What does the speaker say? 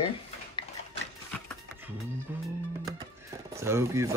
So I hope you've